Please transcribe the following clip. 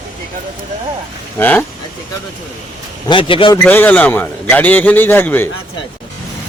হ্যাঁ হ্যাঁ, check out হয়ে গেল আমার, গাড়ি এখানেই থাকবে। আচ্ছা আচ্ছা।